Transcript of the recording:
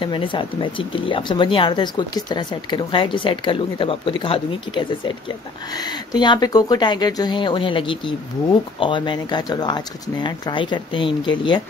मैंने साथ मैचिंग के लिए। अब समझ नहीं आ रहा था इसको किस तरह सेट करूँ, खैर जो सेट कर लूँगी तब आपको दिखा दूँगी कि कैसे सेट किया था। तो यहाँ पे कोको टाइगर जो है उन्हें लगी थी भूख और मैंने कहा चलो आज कुछ नया ट्राई करते हैं इनके लिए।